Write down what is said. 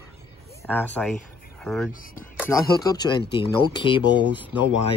As I heard, it's not hooked up to anything, no cables, no wires.